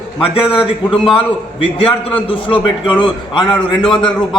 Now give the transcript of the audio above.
మధ్యతరగతి కుటుంబాలు, విద్యార్థులను దృష్టిలో పెట్టుకొని ఆనాడు 200 రూపాయలు.